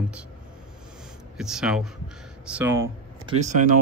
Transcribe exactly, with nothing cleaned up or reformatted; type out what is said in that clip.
Itself. So at least I know.